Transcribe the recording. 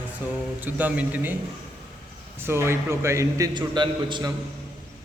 So చూద్దాం ఇంటిని. So ఇప్పుడు ఒక ఇంటిని చూడడానికి వచ్చినాం.